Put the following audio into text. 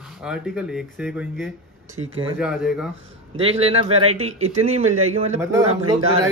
Article एक से एक होंगे, ठीक है, मजा आ जाएगा। देख लेना, वैरायटी इतनी मिल जाएगी, मतलब पूरा हम लोग भंडार।